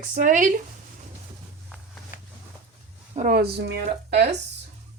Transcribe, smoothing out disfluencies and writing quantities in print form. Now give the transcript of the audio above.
XL, розмір S.